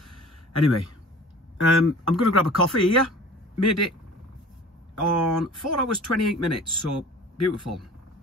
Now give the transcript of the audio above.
Anyway, I'm going to grab a coffee here. Made it on 4 hours 28 minutes, so beautiful.